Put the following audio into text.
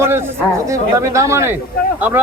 যদি দাবি না মানে আমরা।